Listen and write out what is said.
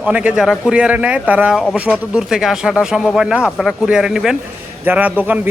অনেকে যারা কুরিয়ারে নেয় তারা অবশ্য অত দূর থেকে আসাটা সম্ভব হয় না, আপনারা কুরিয়ারে নেবেন। যারা দোকান।